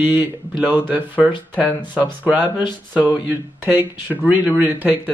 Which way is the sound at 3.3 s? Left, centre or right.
Right.